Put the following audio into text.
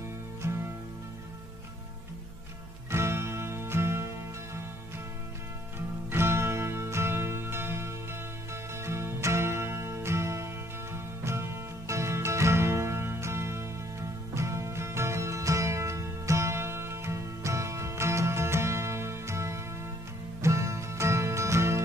(no speech)